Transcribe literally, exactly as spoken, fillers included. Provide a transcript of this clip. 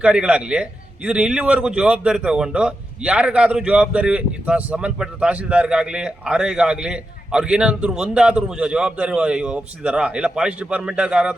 ಅಧಿಕಾರಿಗಳಾಗಲಿ, ಇದ್ರ ಇಲ್ಲಿವರೆಗೂ ಜವಾಬ್ದಾರಿ ತಗೊಂಡು ಯಾರಿಗಾದ್ರೂ ಜವಾಬ್ದಾರಿ ತ- ಸಂಬಂಧಪಟ್ಟ ತಹಸೀಲ್ದಾರ್ಗಾಗಲಿ, ಆರ್ ಐಗಾಗಲಿ, ಅವ್ರಿಗೇನಾದ್ರು ಒಂದಾದ್ರೂ ಜ- ಜವಾಬ್ದಾರಿ ಒಪ್ಸಿದಾರಾ? ಇಲ್ಲ ಫಾರೆಸ್ಟ್ ಡಿಪಾರ್ಟ್ಮೆಂಟ್ ಯಾರಾದ್ರೂ.